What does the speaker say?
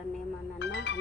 ఏమన్నా.